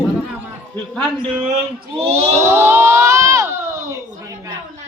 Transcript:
ถึง1,100 โอ้